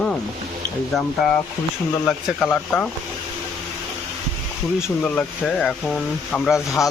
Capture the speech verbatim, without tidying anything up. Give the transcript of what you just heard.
এই জামটা খুবই সুন্দর লাগছে, কালারটা খুবই সুন্দর লাগছে। এখন আমরা ঝাল।